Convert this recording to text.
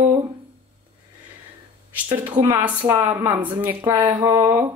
Čtvrtku másla mám změklého.